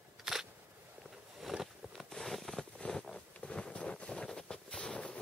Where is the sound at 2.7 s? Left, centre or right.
Centre.